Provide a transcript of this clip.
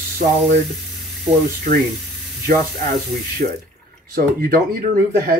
Solid flow stream, just as we should. So you don't need to remove the head.